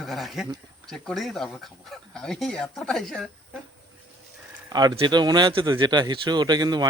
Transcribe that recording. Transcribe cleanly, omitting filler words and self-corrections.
আগে চেক করে দিই, তারপর খাবো। আমি এতটা হিসেবে। আর যেটা মনে আছে তো, যেটা হিসু ওটা কিন্তু।